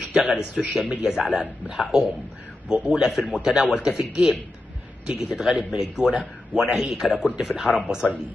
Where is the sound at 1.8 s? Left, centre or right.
Centre.